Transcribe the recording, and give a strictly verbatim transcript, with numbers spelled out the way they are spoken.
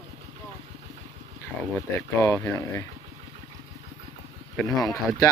เขาบ่แตกกอพี่น้องเอ้ย เป็นห้องเขาเจ้า